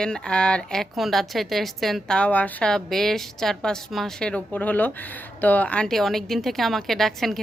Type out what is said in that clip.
আর এখন রাজশাহীতে এসছেন, তাও আসা বেশ 4-5 মাসের উপর হলো। তো আন্টি অনেক দিন থেকে আমাকে ডাকছেন।